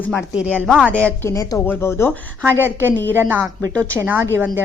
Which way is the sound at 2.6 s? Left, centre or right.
Right.